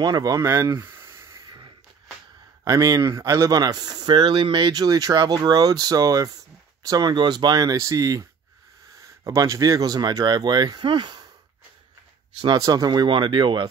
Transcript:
One of them, and I mean, I live on a fairly majorly traveled road, so if someone goes by and they see a bunch of vehicles in my driveway, it's not something we want to deal with.